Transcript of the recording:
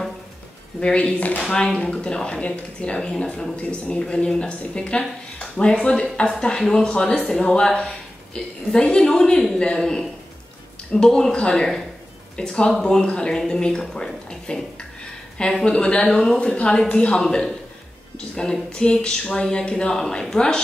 Very easy to find، ممكن تلاقوا حاجات كتير قوي هنا في لابوتي وسمير ويليام نفس الفكرة. وهاخد افتح لون خالص اللي هو زي لون ال bone color، it's called bone color in the makeup world I think. هاخد وده لونه في ال palette دي Humble. I'm just gonna take شوية كده on my brush.